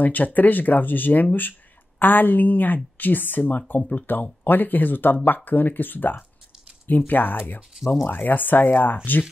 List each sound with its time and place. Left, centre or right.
0.0 s speech: left